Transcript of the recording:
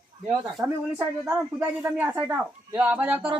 બેહો તાણ. તમે ઓલી સાઈડ જતા રહો, ફુદાજી તમે આ સાઈડ આવો. બેહો, આ બાજુ આવતા રહો.